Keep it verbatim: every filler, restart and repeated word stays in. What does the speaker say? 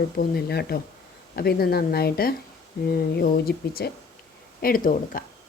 കുഴപ്പമൊന്നുമില്ല കേട്ടോ. അപ്പോൾ ഇത് നന്നായിട്ട് യോജിപ്പിച്ച് എടുത്തു കൊടുക്കാം.